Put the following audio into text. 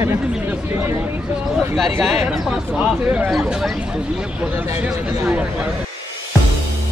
That's possible too, actually.